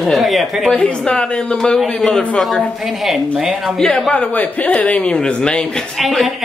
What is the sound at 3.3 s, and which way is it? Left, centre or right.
Speech, centre.